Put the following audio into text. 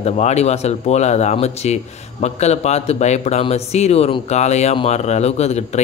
அந்த வாடிவாசல் போல் அதை அமைச்சு மக்களை பார்த்து பயப்படாமல் சீறி வரும் காளையாக மாறுற அளவுக்கு அதுக்கு.